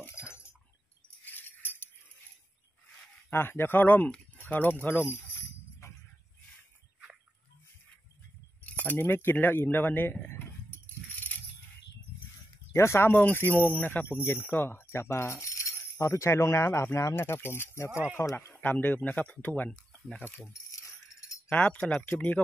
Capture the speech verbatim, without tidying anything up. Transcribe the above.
อ่ะเดี๋ยวเข้าร่มเข้าร่มเข้าร่ม วันนี้ไม่กินแล้วอิ่มแล้ววันนี้ เดี๋ยวสามโมงสี่โมงนะครับผมเย็นก็จะมา เอาพี่ชัยลงน้ำอาบน้ำนะครับผมแล้วก็เข้าหลักตามเดิมนะครับทุกวันนะครับผม ครับสำหรับคลิปนี้ก็